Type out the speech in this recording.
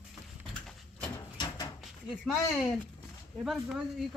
ইসমাইল, এবার।